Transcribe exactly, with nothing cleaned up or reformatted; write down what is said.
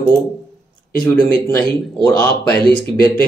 को इस वीडियो में इतना ही, और आप पहले इसकी बैक टेस्ट।